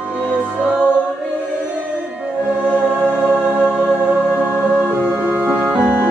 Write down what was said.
Is only.